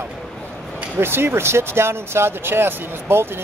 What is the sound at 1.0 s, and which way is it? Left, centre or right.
Speech, right.